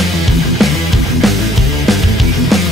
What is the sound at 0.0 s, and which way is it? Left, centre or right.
Music, centre.